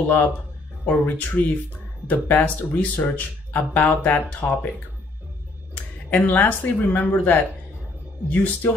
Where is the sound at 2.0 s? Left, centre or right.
Left.